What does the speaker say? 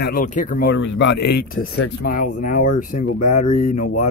That little kicker motor was about 8 to 6 miles an hour, single battery, no water.